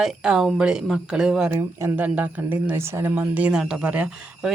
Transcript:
ആവുമ്പോൾ മക്കൾ പറയും എന്താ ഉണ്ടാക്കണ്ടേന്ന് വെച്ചാൽ മന്തി എന്നാട്ടോ പറയാം. അപ്പോൾ.